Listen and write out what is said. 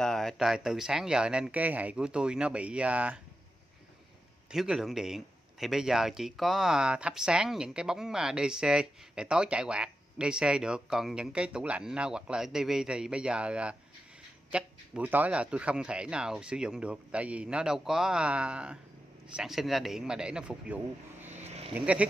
Trời từ sáng giờ nên cái hệ của tôi nó bị thiếu cái lượng điện. Thì bây giờ chỉ có thắp sáng những cái bóng DC để tối chạy quạt DC được, còn những cái tủ lạnh hoặc là tivi thì bây giờ chắc buổi tối là tôi không thể nào sử dụng được, tại vì nó đâu có sản sinh ra điện mà để nó phục vụ những cái thiết.